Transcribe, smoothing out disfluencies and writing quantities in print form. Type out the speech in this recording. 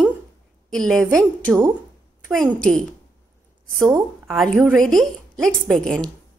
11 to 20. So, are you ready? Let's begin.